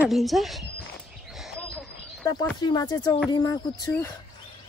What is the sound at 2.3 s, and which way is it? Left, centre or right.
Speech, centre.